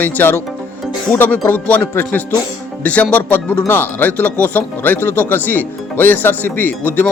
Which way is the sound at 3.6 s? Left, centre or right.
Left.